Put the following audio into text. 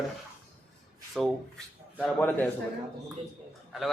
So जरा बोला त्याच्यासोबत. हॅलो.